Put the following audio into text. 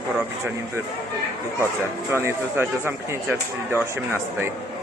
Porobić, zanim wychodzę. Plan jest zostać do zamknięcia, czyli do 18.